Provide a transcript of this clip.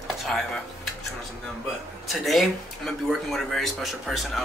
Sorry if I'm chewing on something, but today I'm gonna be working with a very special person.